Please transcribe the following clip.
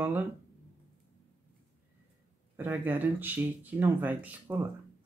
Para garantir que não vai descolar.